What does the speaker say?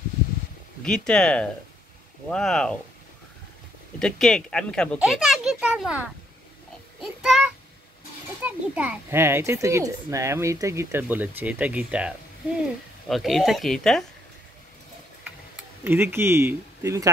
Guitar, wow, এটা cake, আমি খাবো কেক। এটা গিটার না, এটা গিটার। হ্যাঁ, এটাই তো গিটার। না, আমি এটা গিটার বলেছি, এটা গিটার। ওকে, এটা কি? এটা কি তুমি?